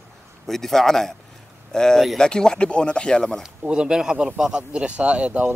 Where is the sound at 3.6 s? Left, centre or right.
Centre.